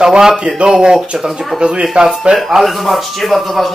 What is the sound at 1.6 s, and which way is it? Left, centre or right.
Speech, right.